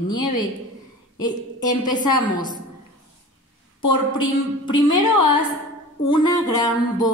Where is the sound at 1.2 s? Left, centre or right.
Centre.